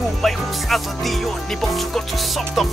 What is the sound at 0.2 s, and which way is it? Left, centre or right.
Speech, centre.